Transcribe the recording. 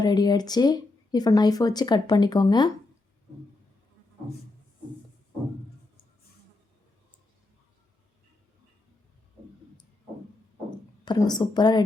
Ready ஆகிடுச்சு. இப்போ நைஃபை வச்சு கட் பண்ணிக்கோங்க. பாருங்கள், சூப்பராக ரெடி.